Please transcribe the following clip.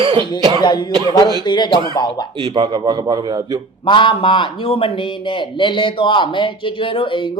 ကဗျာရိုးရိုးပဲဘာလို့သေတဲ့အကြောင်းမပါဘူးဗျ။ အေးဘာကဗျာပြော။ မမညှိုးမနေနဲ့လဲလဲသွားမယ်ကြွကြွတို့အိမ်။